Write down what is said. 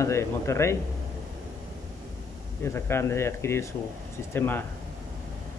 De Monterrey. Ellos acaban de adquirir su sistema.